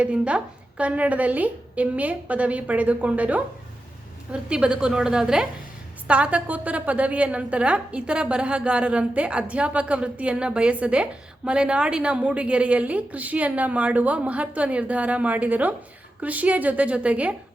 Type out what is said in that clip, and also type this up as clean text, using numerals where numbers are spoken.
ಕನ್ನಡದಲ್ಲಿ MA ಪದವಿ ಪಡೆದುಕೊಂಡರು. ವೃತ್ತಿ ಬದುಕು ನೋಡೋದಾದರೆ, ಸ್ನಾತಕೋತ್ತರ ಪದವಿಯ ನಂತರ ಇತರ ಬರಹಗಾರರಂತೆ ಅಧ್ಯಾಪಕ ವೃತ್ತಿಯನ್ನು ಬಯಸದೆ ಮಲೆನಾಡಿನ ಮೂಡಿಗೆರೆಯಲ್ಲಿ ಕೃಷಿಯನ್ನು ಮಾಡುವ ಮಹತ್ವ ನಿರ್ಧಾರ ಮಾಡಿದರು. ಕೃಷಿಯ ಜೊತೆ ಜೊತೆಗೆ.